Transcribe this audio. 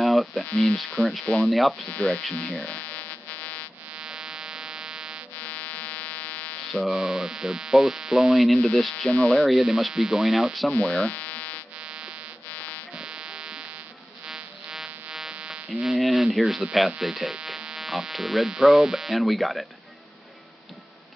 Out, that means the current's flowing the opposite direction here. So if they're both flowing into this general area, they must be going out somewhere. And here's the path they take. Off to the red probe, and we got it.